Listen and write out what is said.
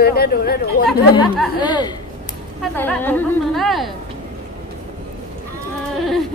Đã đủ, đã đủ. Hai tờ đã đủ nữa.